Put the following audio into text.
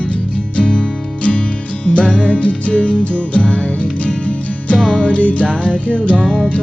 แม้คิดถึงเท่าไร ก็ได้แต่แค่รอ